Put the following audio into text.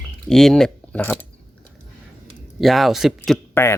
e n e p นะครับ ยาว 10.8